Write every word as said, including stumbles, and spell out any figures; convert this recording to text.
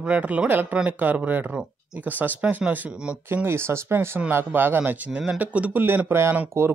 కార్బొరేటర్లో కూడా ఎలక్ట్రానిక్ కార్బొరేటరు. ఇక సస్పెన్షన్ ముఖ్యంగా ఈ సస్పెన్షన్ నాకు బాగా నచ్చింది. ఏంటంటే కుదుపులు లేని ప్రయాణం కోరు.